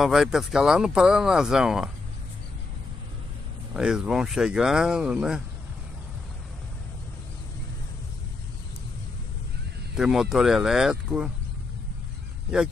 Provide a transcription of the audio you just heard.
Vai pescar lá no Paranazão, ó. Eles vão chegando, né? Tem motor elétrico. E aqui.